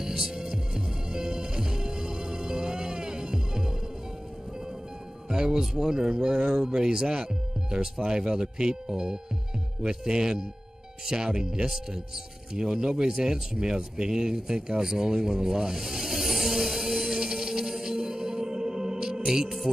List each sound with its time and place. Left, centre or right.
0.0 s music: centre
5.3 s music: right
5.6 s speech: centre
9.8 s speech: right
14.8 s speech: centre
15.2 s a sound: centre
17.2 s music: centre
19.2 s speech: right